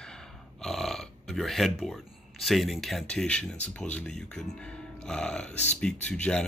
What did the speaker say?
of your headboard, say an incantation, and supposedly you could speak to